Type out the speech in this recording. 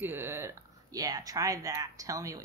Good. Yeah, try that. Tell me what